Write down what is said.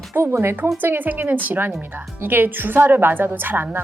부분에 통증이 생기는 질환입니다. 이게 주사를 맞아도 잘 안